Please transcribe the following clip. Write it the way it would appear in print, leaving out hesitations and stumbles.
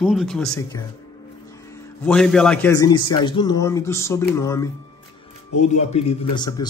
Tudo que você quer. Vou revelar aqui as iniciais do nome, do sobrenome ou do apelido dessa pessoa.